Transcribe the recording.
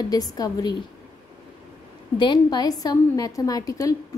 Discovery, then by some mathematical.